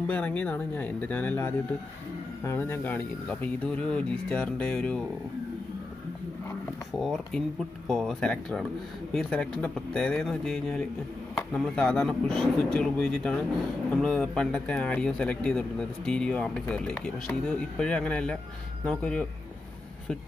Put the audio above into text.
മുമ്പ് ഇറങ്ങിയതാണ്. ഞാൻ എന്റെ ചാനലിൽ ആദ്യമായിട്ട് ആണ് ഞാൻ കാണിക്കുന്നത്. അപ്പോൾ ഇതൊരു ജി സ്റ്റാറിന്റെ ഒരു 4 ഇൻപുട്ട് സെലക്ടറാണ്. അപ്പോൾ ഈ സെലക്ടറിന്റെ പ്രത്യേകത എന്ന് വെച്ച് കഴിഞ്ഞാൽ നമ്മൾ സാധാരണ പുഷ് സ്വിച്ചുകൾ ഉപയോഗിച്ചിട്ടാണ് നമ്മൾ പണ്ടൊക്കെ ആഡിയോ സെലക്ട് ചെയ്തിട്ടുള്ളത് സ്റ്റീരിയോ ആംപ്ലിഫയറിലേക്ക്. പക്ഷേ ഇത് ഇപ്പോഴും അങ്ങനെയല്ല. നമുക്കൊരു സ്വിച്ച്.